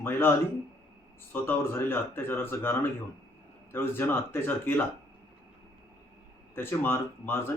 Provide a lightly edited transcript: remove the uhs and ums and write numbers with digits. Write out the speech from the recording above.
महिला आली स्वतःवर झालेल्या अत्याचाराचं गाऱ्हाणं घेऊन, त्यावेळेस ज्यांना अत्याचार केला त्याचे मारझाणी.